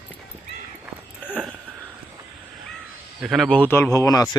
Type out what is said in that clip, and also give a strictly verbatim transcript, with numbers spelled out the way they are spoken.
এখানে বহুতল ভবন আছে।